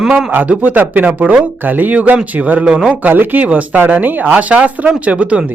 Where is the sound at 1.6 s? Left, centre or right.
Right.